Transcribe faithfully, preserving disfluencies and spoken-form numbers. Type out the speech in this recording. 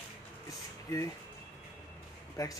इसके बैक।